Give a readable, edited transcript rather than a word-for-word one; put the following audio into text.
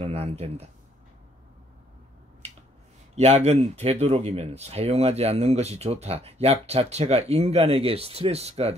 안 된다. 약은 되도록이면 사용하지 않는 것이 좋다. 약 자체가 인간에게 스트레스가